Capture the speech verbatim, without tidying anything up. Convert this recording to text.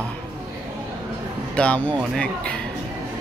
দামও অনেক।